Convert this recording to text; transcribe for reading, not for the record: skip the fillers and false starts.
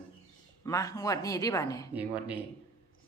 มางวดนี้ดิบ่านี่ นี่งวดนี้